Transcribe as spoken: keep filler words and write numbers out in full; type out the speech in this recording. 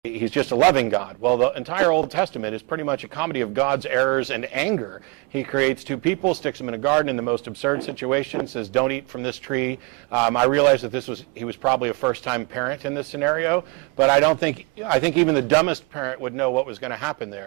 He's just a loving God. Well, the entire Old Testament is pretty much a comedy of God's errors and anger. He creates two people, sticks them in a garden in the most absurd situation, says, don't eat from this tree. Um, I realize that this was he was probably a first-time parent in this scenario, but I don't think, I think even the dumbest parent would know what was gonna happen there.